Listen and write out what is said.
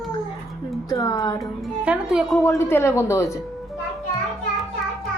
দারুণ। কেন তুই এক্ষুনি বললি তেলের গন্ধ হয়েছে?